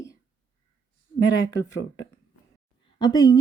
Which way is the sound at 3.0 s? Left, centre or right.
Centre.